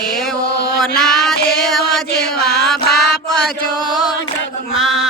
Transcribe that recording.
દેવોના દેવ જેવા બાપ જો જગમાં.